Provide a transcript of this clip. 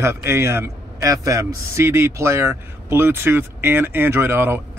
Have AM, FM, CD player, Bluetooth, and Android Auto.